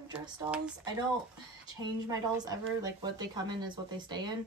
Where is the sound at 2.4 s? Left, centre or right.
Centre.